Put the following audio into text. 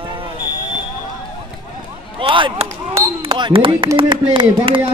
Very clever play. Baba.